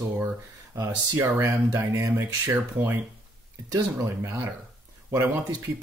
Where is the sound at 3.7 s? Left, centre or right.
Right.